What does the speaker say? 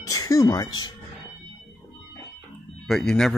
Too much, but you never